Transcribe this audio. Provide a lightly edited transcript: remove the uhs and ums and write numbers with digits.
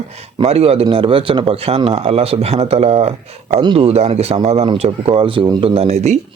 మరియు అది నెరవేర్చని పక్షాన అల్లాహ్ సుబ్హానహు వతఆలా అందు దానికి సమాధానం చెప్పుకోవాల్సి ఉంటుందనేది.